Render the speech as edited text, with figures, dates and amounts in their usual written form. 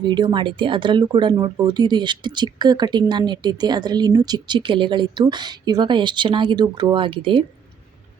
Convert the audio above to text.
Video ಮಾಡಿದ್ದೆ. ಅದರಲ್ಲೂ ಕೂಡ ನೋಡ್ಬೋದು, ಇದು ಎಷ್ಟು ಚಿಕ್ಕ ಕಟಿಂಗ್ ನಾನು ನೆಟ್ಟಿದ್ದೆ. ಅದರಲ್ಲಿ ಇನ್ನೂ ಚಿಕ್ಕ ಚಿಕ್ಕ ಎಲೆಗಳಿತ್ತು. ಇವಾಗ ಎಷ್ಟು ಚೆನ್ನಾಗಿದು ಗ್ರೋ ಆಗಿದೆ.